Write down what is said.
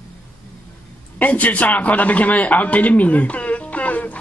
It's just on a became an outdated menu.